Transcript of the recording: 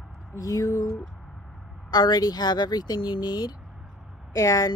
You already have everything you need, and